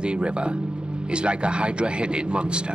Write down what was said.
River is like a hydra-headed monster.